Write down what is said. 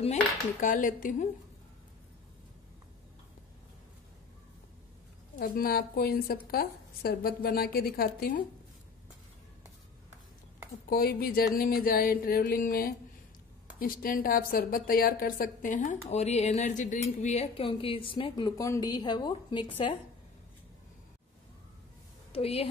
में निकाल लेती हूँ। अब मैं आपको इन सब का शरबत बना के दिखाती हूँ। अब कोई भी जर्नी में जाए, ट्रेवलिंग में, इंस्टेंट आप शरबत तैयार कर सकते हैं। और ये एनर्जी ड्रिंक भी है क्योंकि इसमें ग्लूकोन डी है वो मिक्स है। तो ये।